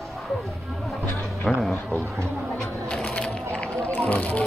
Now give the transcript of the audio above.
Ayan, oh.